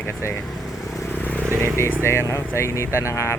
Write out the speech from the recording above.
Kasi tinitiis na yan, oh, sa initan ng araw.